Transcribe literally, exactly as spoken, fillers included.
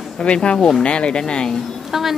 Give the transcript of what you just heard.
มันเป็นผ้าห่มแน่เลยด้านใน ต้องอัน